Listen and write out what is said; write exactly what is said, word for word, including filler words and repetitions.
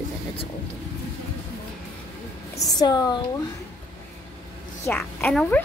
It's old. So, yeah, and over